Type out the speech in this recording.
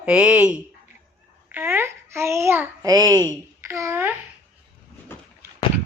ಏಯ್. ಏಯ್.